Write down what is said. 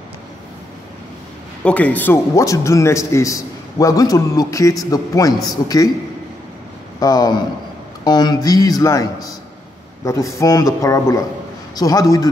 Okay, so what you do next is we are going to locate the points, okay, on these lines that will form the parabola. So how do we do